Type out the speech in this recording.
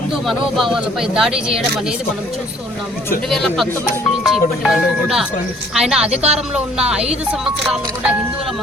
హిందూ మనోభావాలపై దాడి చేయడం అనేది మనం చూస్తూ ఉన్నాము. 2019 నుంచి ఇప్పటి వరకు కూడా ఆయన అధికారంలో ఉన్న 5 సంవత్సరాలు కూడా హిందువుల